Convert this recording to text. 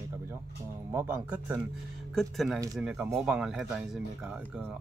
그죠? 모방 같은 아니습니까? 모방을 해도 아니습니까? 그.